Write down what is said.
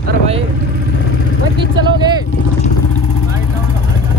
अरे भाई भाई किस चलोगे?